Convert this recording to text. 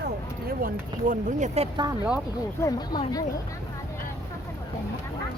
นี่วนวนเพิ่งจะเสร็จ3 รอบโอ้โหสวยมากมายด้วย สวยมาก